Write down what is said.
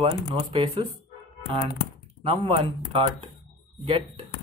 1, no spaces, and num1 dot get